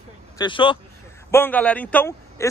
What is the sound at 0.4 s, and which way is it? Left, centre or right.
A man's voice, centre.